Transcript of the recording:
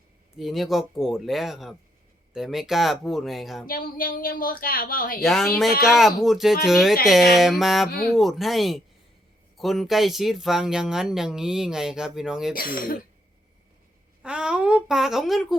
ทีนี้ก็โกรธแล้วครับ แต่ไม่กล้าพูดไงครับ ยังบ่กล้าเว้าให้ ยังไม่กล้าพูดเฉยๆ แต่มาพูดให้คนใกล้ชิดฟังอย่างนั้นอย่างนี้ไงครับ พี่น้อง FC เอาปากเอาเงินกู